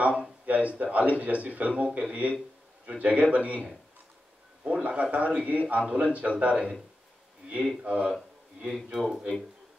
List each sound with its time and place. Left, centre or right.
0.0 s speech: right
4.6 s speech: right
7.8 s speech: right
8.9 s speech: centre